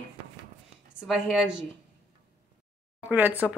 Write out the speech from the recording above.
Isso vai reagir. Uma colher de sopa.